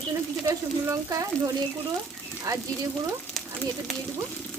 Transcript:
জন্য কিছুটা শুকনো লঙ্কা, ধনে গুঁড়ো আর জিরে গুঁড়ো আমি এটা দিয়ে দেবো।